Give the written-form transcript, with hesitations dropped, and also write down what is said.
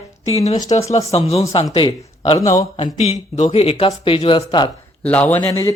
ती इन्व्हेस्टर्सला समजवून सांगते. अर्णव आणि ती दोघे एकाच पेजवर असतात. लावण्याने जे